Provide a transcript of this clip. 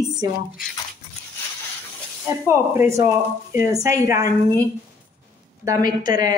Bellissimo. E poi ho preso 6 ragni da mettere.